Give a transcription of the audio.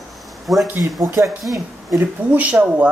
Por aqui, porque aqui ele puxa o ar.